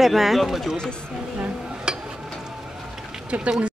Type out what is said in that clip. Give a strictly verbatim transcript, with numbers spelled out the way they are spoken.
Đẹp mà. Chụp tôi.